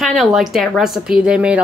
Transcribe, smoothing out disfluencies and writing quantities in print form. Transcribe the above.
Kind of like that recipe they made.